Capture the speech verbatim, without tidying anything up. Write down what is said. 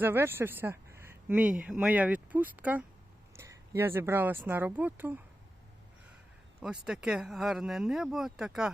Завершився мій, моя відпустка. Я зібралась на роботу. Ось таке гарне небо, така.